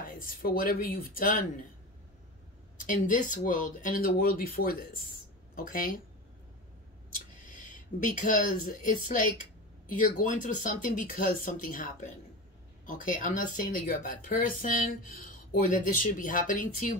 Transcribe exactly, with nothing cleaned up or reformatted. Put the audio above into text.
For whatever you've done in this world and in the world before this, okay? Because it's like you're going through something because something happened, okay? I'm not saying that you're a bad person or that this should be happening to you.